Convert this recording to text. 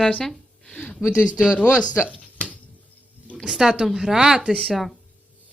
Будеш доросла. З татом гратися.